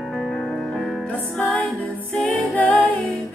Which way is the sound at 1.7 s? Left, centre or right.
Centre.